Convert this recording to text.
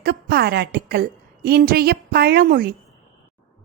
பாராட்டுக்கள். இன்றைய பழமொழி.